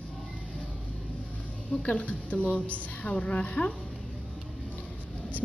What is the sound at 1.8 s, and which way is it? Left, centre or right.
A woman's voice, left.